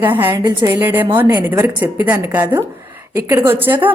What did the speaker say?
Handle చేయలేడేమో అని నేను ఇదివరకు చెప్పేదాన్ని కాదు. ఇక్కడికి వచ్చాక.